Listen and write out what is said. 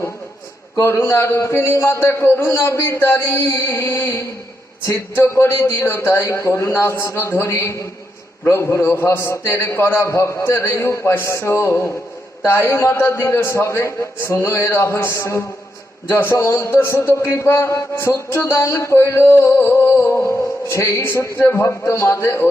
করুণা রূপিণী মাতা করুণা বিতারি, ছিদ্র করি দিল তাই করুণাস্ত্র ধরি। প্রভুর হস্তের করা ভক্তের উপাস্য, তাই মাতা দিল সবে শুনো এ রহস্য। যশোমন্ত সুত কৃপা সূত্র দান কইল, সেই সূত্রে ভক্ত মাঝে।